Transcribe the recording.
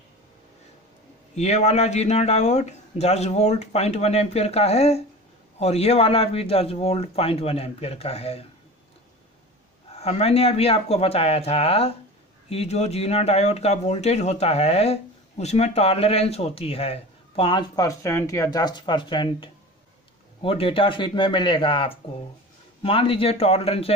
ये वाला Zener diode 10 volt 0.1 ampere का है और ये वाला भी 10 वोल्ट 0.1 एम्पियर का है। मैंने अभी आपको बताया था कि जो जीनर डायोड का वोल्टेज होता है उसमें टॉलरेंस होती है 5% या 10%, वो डेटा शीट में मिलेगा आपको। मान लीजिए टॉलरेंस।